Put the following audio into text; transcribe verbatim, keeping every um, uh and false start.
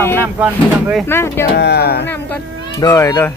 ห้องน้ำก่อนพี่น้องเอ้ย มาเดี๋ยวเข้าห้องน้ำก่อน โดยโดย